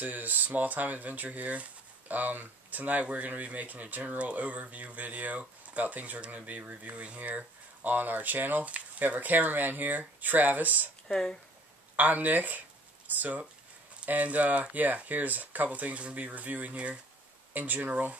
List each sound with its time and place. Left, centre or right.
0.0 s speech: right
11.1 s speech: centre
12.0 s speech: right
17.6 s speech: right